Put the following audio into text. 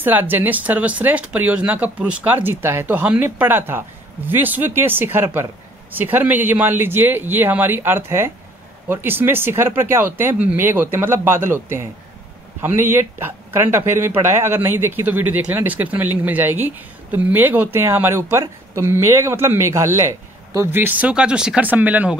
राज्य ने सर्वश्रेष्ठ परियोजना का पुरस्कार जीता है? तो हमने पढ़ा था विश्व के शिखर पर, शिखर में ये मान लीजिए ये हमारी अर्थ है और इसमें शिखर पर क्या होते हैं, मेघ होते हैं, मतलब बादल होते हैं। हमने ये करंट अफेयर में पढ़ा है, अगर नहीं देखी तो वीडियो देख लेना, डिस्क्रिप्शन में लिंक मिल जाएगी। तो मेघ होते हैं हमारे ऊपर, तो मेघ मतलब मेघालय। तो विश्व का जो शिखर सम्मेलन होगा।